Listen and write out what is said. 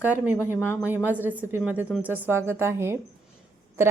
नमस्कार, मी महिमा, महिमाज रेसिपीमध्ये तुमचं स्वागत आहे. तर